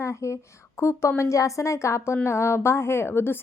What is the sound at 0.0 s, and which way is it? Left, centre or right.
A woman's voice, left.